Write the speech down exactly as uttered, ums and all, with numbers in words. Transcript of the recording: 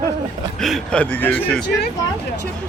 Hadi görüşürüz. Çöp var. Çöp.